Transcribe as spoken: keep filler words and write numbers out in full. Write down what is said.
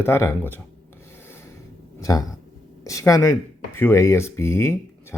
다라는 거죠. 자, 시간을 view A as B. 자,